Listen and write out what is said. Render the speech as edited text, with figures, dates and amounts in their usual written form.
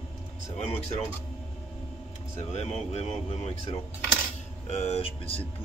C'est vraiment excellent. C'est vraiment, vraiment, vraiment excellent. Je peux essayer de pousser.